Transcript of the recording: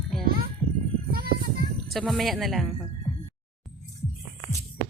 Ayan. So, mamaya na lang.